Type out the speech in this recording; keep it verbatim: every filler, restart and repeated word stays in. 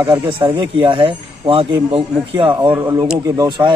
करके सर्वे किया है, वहाँ के मुखिया और लोगों के व्यवसाय।